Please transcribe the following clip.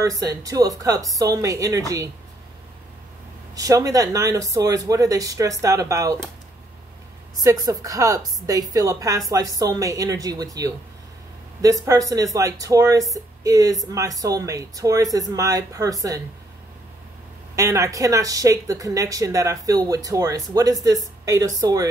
Person. Two of Cups, soulmate energy. Show me that Nine of Swords. What are they stressed out about? Six of Cups, they feel a past life soulmate energy with you. This person is like, Taurus is my soulmate. Taurus is my person. And I cannot shake the connection that I feel with Taurus. What is this Eight of Swords?